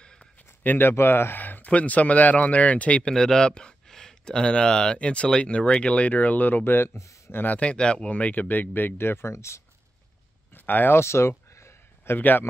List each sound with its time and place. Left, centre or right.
0.2 s a sound: left
1.4 s speech: left
3.0 s speech: centre; by 6.6 s left
6.6 s speech: left
7.4 s speech: left
7.7 s speech: centre
8.1 s speech: left
8.9 s speech: left
9.3 s speech: left
10.5 s a sound: left
11.0 s a sound: left
12.2 s speech: left